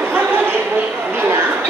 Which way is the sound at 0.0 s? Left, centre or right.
Right.